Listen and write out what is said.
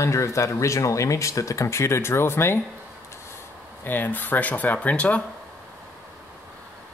Of that original image that the computer drew of me, and fresh off our printer.